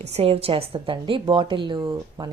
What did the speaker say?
Save చేస్తుందండి. Bottle.